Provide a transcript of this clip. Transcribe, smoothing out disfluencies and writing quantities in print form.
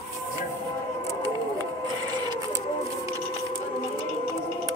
Come here.